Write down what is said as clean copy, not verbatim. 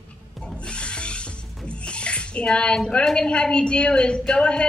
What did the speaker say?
And what I'm going to have you do is go ahead.